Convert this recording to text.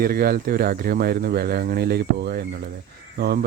ദീർഘകാലത്തെ ഒരു ആഗ്രഹമായിരുന്നു വേളാങ്കണ്ണിയിലേക്ക് പോകുക എന്നുള്ളത്. നവംബർ.